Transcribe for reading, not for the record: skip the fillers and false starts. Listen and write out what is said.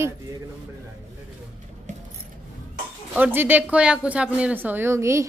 और जी देखो या कुछ अपनी रसोई होगी।